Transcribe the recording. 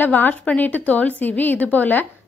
Wash பண்ணிட்டு தோல் சீவி இது போல்.